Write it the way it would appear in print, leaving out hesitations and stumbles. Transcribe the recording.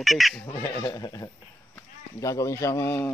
Gagawin siyang.